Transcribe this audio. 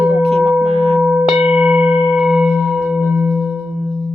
คือโอเคมากๆ